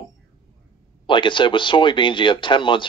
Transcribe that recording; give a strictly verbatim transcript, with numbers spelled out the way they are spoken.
Like I said, with soybeans, you have ten months.